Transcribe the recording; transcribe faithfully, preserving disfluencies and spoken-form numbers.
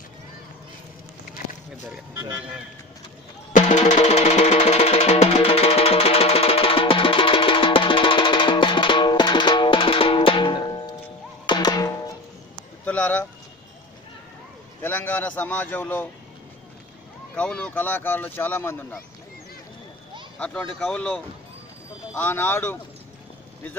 మిత్రులారా, తెలంగాణ సమాజంలో కవులు కళాకారులు చాలామంది ఉన్నారు. అటువంటి కవుల్లో ఆనాడు నిజ